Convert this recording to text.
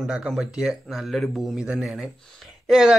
ഉണ്ടാക്കാൻ പറ്റിയ നല്ലൊരു ഭൂമി തന്നെയാണ്. ഏതായാലും.